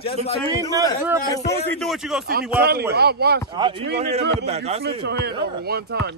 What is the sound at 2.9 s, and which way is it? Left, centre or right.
Speech, right.